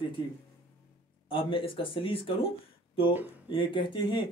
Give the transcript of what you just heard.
थी। अब मैं इसका सलीस करूं तो ये कहते हैं।